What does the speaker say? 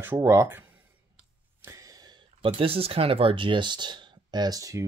Actual rock. But this is kind of our gist as to